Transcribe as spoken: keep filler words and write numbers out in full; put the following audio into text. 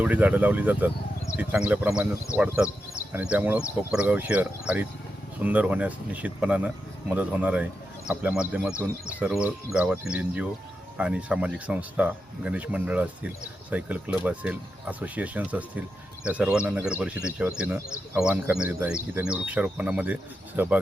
जेवढी झाडं लावली जातात ती चांगल्या प्रमाणात वाढतात आणि त्यामुळं कोपरगाव शहर हरित सुंदर होण्यास निश्चितपणानं मदत होणार आहे. आपल्या माध्यमातून सर्व गावातील N G O आणि सामाजिक संस्था, गणेश मंडळ असतील, सायकल क्लब असेल, असोसिएशन्स असतील, या सर्वांना नगर परिषदेच्या वतीनं आवाहन करण्यात येत आहे की त्यांनी वृक्षारोपणामध्ये सहभाग.